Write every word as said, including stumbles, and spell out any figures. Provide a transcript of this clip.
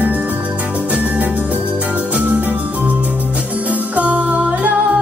Kolor.